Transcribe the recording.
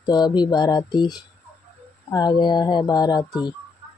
तो अभी बाराती आ गया है, बाराती।